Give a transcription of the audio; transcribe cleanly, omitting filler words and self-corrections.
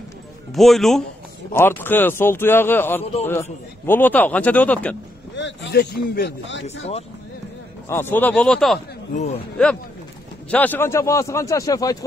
Бойлуу, арткы сол туягы болуп атабы? Канча деп атат экен? 102 000 берди. А, соода болуп атабы? Ооба. Жашы канча, баасы канча, шеф, айтып.